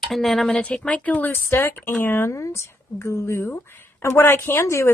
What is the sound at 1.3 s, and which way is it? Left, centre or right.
Speech, left.